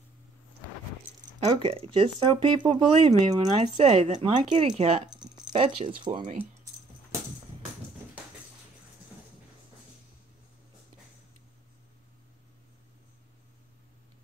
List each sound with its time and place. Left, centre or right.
1.4 s speech: right
6.3 s keys jangling: centre